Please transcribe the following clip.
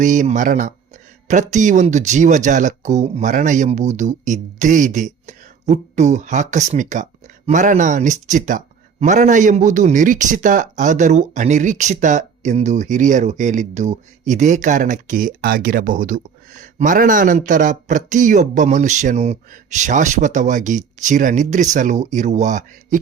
ಮರಣ. ಪ್ರತಿಯೊಂದು ಜೀವಜಾಲಕ್ಕೂ ಮರಣ ಎಂಬುದು ಇದ್ದೇ ಇದೆ. ಹುಟ್ಟು ಆಕಸ್ಮಿಕ, ಮರಣ ನಿಶ್ಚಿತ. ಮರಣ ಎಂಬುದು ನಿರೀಕ್ಷಿತ ಆದರೂ ಅನಿರೀಕ್ಷಿತ ಎಂದು ಹಿರಿಯರು ಹೇಳಿದ್ದು ಇದೇ ಕಾರಣಕ್ಕೆ ಆಗಿರಬಹುದು. ಮರಣಾನಂತರ ಪ್ರತಿಯೊಬ್ಬ ಮನುಷ್ಯನು ಶಾಶ್ವತವಾಗಿ ಚಿರನಿದ್ರಿಸಲು ಇರುವ.